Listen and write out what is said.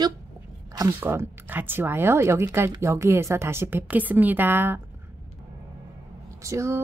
쭉 한번 같이 와요. 여기에서 다시 뵙겠습니다. 쭉.